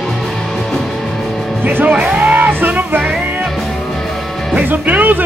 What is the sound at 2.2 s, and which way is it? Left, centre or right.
Music, right.